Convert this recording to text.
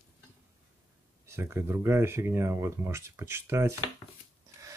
Всякая другая фигня. Вот можете почитать.